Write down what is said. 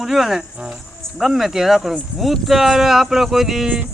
રહ્યો ને ગમે ત્યાં રાખડું ભૂત આપણે કોઈ દી.